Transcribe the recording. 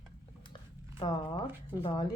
Так, далі.